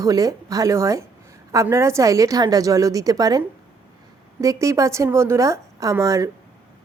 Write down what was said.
হলে ভালো হয়। আপনারা চাইলে ঠান্ডা জলও দিতে পারেন। দেখতেই পাচ্ছেন বন্ধুরা, আমার।